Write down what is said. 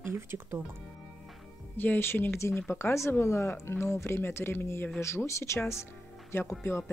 и в ТикТок. Я еще нигде не показывала, но время от времени я вяжу сейчас. Я купила.